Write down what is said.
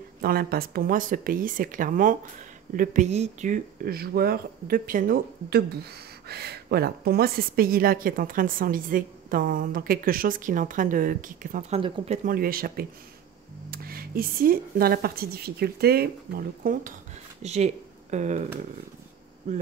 Dans l'impasse. Pour moi, ce pays, c'est clairement le pays du joueur de piano debout. Voilà, pour moi, c'est ce pays-là qui est en train de s'enliser dans quelque chose qui est en train de complètement lui échapper. Ici, dans la partie difficulté, dans le contre, j'ai